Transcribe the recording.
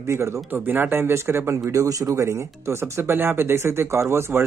भी कर दो। तो बिना टाइम वेस्ट करे अपन वीडियो को शुरू करेंगे। तो सबसे पहले यहाँ पे देख सकते हैं कॉर्वस।